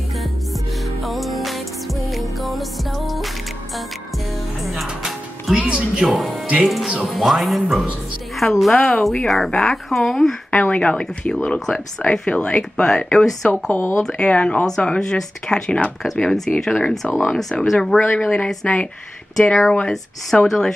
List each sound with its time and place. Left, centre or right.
1.0 s music: centre
5.7 s a woman's voice: centre
9.8 s speech: centre
10.5 s speech: left
13.5 s speech: left
13.9 s speech: centre
15.0 s speech: centre
16.0 s speech: centre